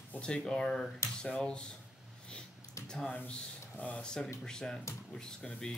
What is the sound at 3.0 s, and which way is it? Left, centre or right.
Speech, left.